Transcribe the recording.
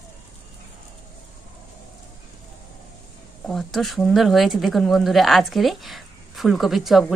কত সুন্দর হয়েছে দেখুন বন্ধুরা আজকের এই ফুলকপির চপগুলো।